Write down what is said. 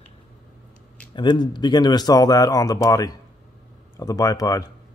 And then begin to install that on the body of the bipod.